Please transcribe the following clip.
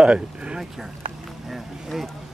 I like her. Yeah. Hey.